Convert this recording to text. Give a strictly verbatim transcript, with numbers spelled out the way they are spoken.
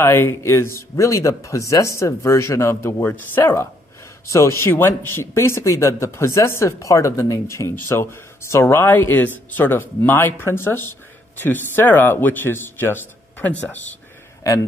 Is really the possessive version of the word Sarah. So she went, she basically the, the possessive part of the name changed. So Sarai is sort of my princess to Sarah, which is just princess. And